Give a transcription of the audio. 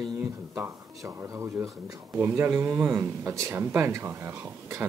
声音很大，小孩他会觉得很吵。我们家刘梦梦啊，前半场还好看。